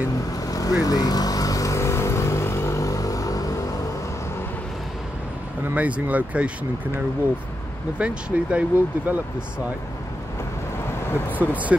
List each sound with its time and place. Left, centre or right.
0.5 s vehicle: left
5.6 s speech: centre
8.0 s speech: centre
11.3 s speech: centre